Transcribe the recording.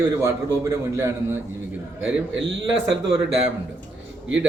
ഒരു വാട്ടർ ബോംബിന് മുന്നിലാണെന്ന് ജീവിക്കുന്നത്. കാര്യം എല്ലാ സ്ഥലത്തും ഓരോ ഡാമുണ്ട്. ഈ